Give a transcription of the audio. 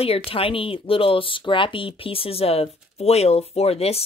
Your tiny little scrappy pieces of foil for this.